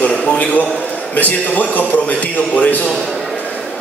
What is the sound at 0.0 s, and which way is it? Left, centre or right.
Speech, centre.